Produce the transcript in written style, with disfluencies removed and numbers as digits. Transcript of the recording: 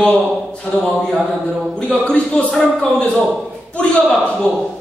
사도 바울이 이야기한 대로 우리가 그리스도 사랑 가운데서 뿌리가 박히고.